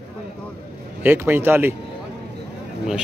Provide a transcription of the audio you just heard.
1.45۔